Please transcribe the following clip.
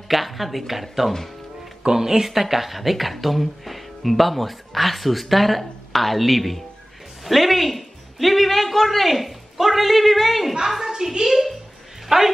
Caja de cartón. Con esta caja de cartón vamos a asustar a Libby. ¡Libby! ¡Libby, ven, corre! ¡Corre, Libby, ven! ¿Qué pasa, chiqui? ¡Ay!